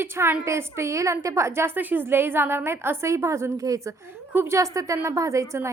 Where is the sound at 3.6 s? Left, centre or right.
Right.